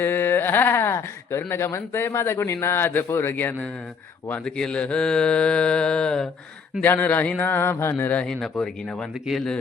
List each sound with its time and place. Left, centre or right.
0.0 s speech: left
4.4 s mantra: centre
6.8 s speech: left
8.2 s mantra: centre
9.2 s speech: centre